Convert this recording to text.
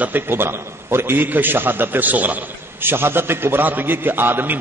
कुबरा और एक है शहादत सुगरा। शहादत कुबरा तो ये कि आदमी।